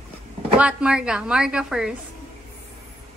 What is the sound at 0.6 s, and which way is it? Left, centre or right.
A woman's voice, centre.